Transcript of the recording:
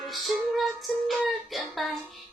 ฉันรักเธอมากเกินไป